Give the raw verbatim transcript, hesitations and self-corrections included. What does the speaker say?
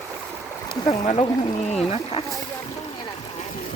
ต้องมาลงทางนี้นะคะ คอยย้อนลงในหลักฐาน